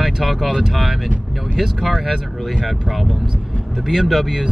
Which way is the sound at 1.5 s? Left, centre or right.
Centre.